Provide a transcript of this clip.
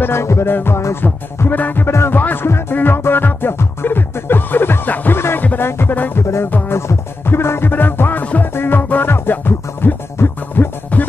Give it vibes. Give it vibes. Let me open up ya. Give it vibes. Give it vibes. Let me open up ya. Give